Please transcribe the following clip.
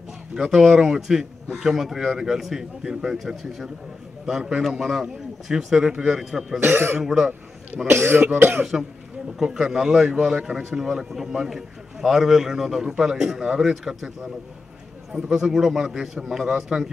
గత వారం వచ్చి ముఖ్యమంత్రి గారిని కలిసి దీనిపైన చర్చించారు. దానిపైన మన చీఫ్ సెక్రటరీ గారు ఇచ్చిన ప్రజెంటేషన్ కూడా మన మీడియా ద్వారా చూసాం. ఒక్కొక్క నల్ల ఇవ్వాలి, కనెక్షన్ ఇవ్వాలి, కుటుంబానికి 6,200 రూపాయలు అయిన యావరేజ్ ఖర్చు అవుతుంది అన్నారు. అందుకోసం కూడా మన దేశం, మన రాష్ట్రానికి.